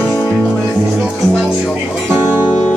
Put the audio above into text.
I mean, if it's not 20 on.